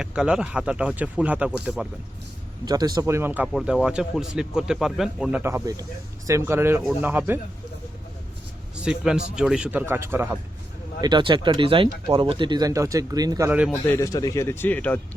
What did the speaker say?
এক কালার, হাতাটা হচ্ছে ফুল হাতা করতে পারবেন। যথেষ্ট পরিমাণ কাপড় দেওয়া আছে, ফুল স্লিভ করতে পারবেন। ওড়নাটা হবে এটা সেম কালারের ওড়না হবে, সিকোয়েন্স জড়ি সুতার কাজ করা হবে। এটা হচ্ছে একটা ডিজাইন। পরবর্তী ডিজাইনটা হচ্ছে গ্রিন কালারের মধ্যে এই ড্রেসটা দেখিয়ে দিচ্ছি। এটা।